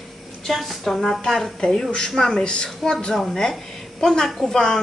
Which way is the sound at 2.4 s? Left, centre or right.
Left.